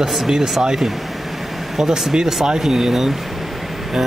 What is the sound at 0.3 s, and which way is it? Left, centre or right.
Speech, right.